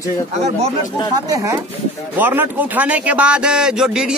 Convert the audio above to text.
अगर बॉर्नेट को उठाते हैं, बॉर्नेट को उठाने के बाद जो DDI।